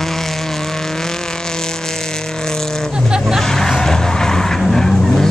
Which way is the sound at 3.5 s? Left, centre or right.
Centre.